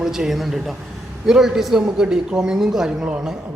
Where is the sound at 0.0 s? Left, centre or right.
Centre.